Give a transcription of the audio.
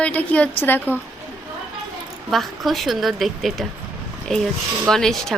এটা কি হচ্ছে দেখো, বাহ খুব সুন্দর দেখতে এটা। এই হচ্ছে গণেশ ঠাকুর।